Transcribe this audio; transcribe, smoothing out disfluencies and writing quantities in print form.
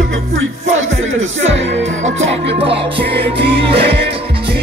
Free fights ain't the same. I'm talking about Candyland.